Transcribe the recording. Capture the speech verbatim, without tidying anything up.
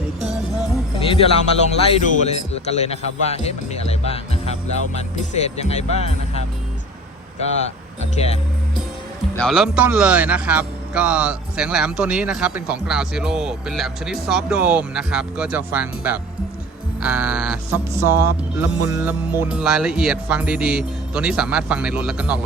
ทีนี้เดี๋ยวเรามาลองไล่ดูเลยกันเลยนะครับ ว่าเอ๊ะมันมีอะไรบ้างนะครับ แล้วมันพิเศษยังไงบ้างนะครับ ก็โอเค เดี๋ยวเริ่มต้นเลยนะครับ ก็เสียงแหลมตัวนี้นะครับเป็นของ Ground Zero เป็นแหลมชนิด soft dome นะครับ ก็จะฟังแบบ อ่า soft soft ละมุนละมุนรายละเอียดฟังดีๆ ตัวนี้สามารถฟังในรถและก็นอกรถ